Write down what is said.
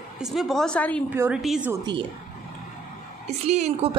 इसमें बहुत सारी इम्प्योरिटीज़ होती है, इसलिए इनको।